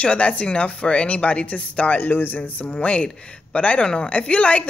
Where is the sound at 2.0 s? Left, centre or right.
Left.